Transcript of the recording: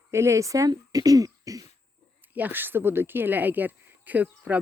Belə isə yaxşısı budur ki, elə əgər kök.